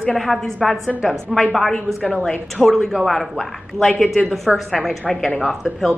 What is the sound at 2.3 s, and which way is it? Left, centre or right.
Speech, centre.